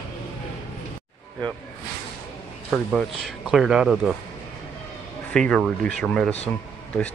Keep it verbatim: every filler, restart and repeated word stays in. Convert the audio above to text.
Yep. Pretty much cleared out of the fever reducer medicine. They